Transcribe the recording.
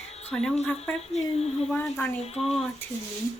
ขอนั่งพักแป๊บนึง เพราะว่าตอนนี้ก็ถึง